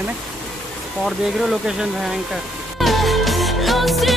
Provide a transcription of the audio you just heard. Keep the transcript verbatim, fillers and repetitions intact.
में। और देख रहे हो लोकेशन भयंकर।